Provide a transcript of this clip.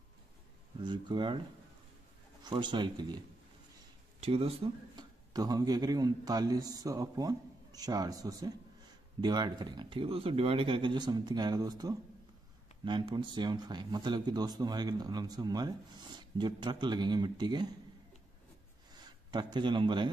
Required for soil के लिए। ठीक है दोस्तों, तो हम क्या करेंगे 3900 अपॉन 400 से डिवाइड करेंगे। ठीक है दोस्तों, डिवाइड करके जो समथिंग आएगा दोस्तों 9.75, मतलब कि दोस्तों हमारे लमसम हमारे जो ट्रक लगेंगे मिट्टी के, ट्रक के जो नंबर आएंगे।